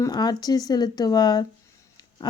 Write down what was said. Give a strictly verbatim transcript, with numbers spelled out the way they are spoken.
ஆட்சி செலுத்துவார்.